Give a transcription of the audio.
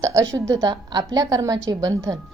अशुद्धता, आपल्या कर्माचे बंधन.